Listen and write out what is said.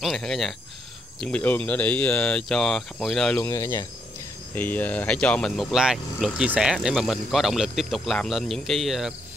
Này cả nhà, chuẩn bị ương nữa để cho khắp mọi nơi luôn nha cả nhà. Thì hãy cho mình một like, một lượt chia sẻ để mà mình có động lực tiếp tục làm lên những cái.